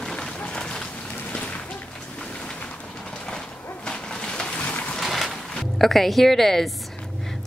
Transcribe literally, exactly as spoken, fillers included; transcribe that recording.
Okay, here it is.